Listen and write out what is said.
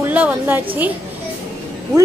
உள்ளே வந்தாச்சு.